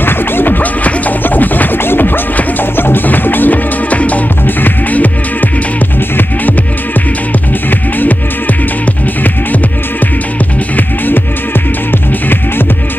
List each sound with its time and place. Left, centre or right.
0.0 s music: left
3.9 s music: left